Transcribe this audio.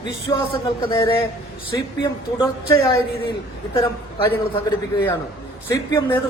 വിശ്വാസങ്ങൾക്ക് നേരെ CPM തുടർച്ചയായ രീതിയിൽ ഇത്തരം കാര്യങ്ങൾ സംഘടിപ്പിക്കുകയാണ്. CPM നേതൃത്വം.